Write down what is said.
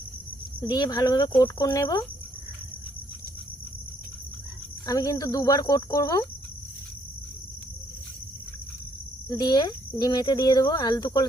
দিয়ে ভালোভাবে কোট করে নেব। আমি কিন্তু দুবার কোট করব। দিয়ে ডিমেতে দিয়ে দেবো আলতু।